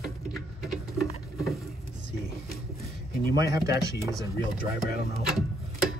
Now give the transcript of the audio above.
Let's see. And you might have to actually use a real driver. I don't know.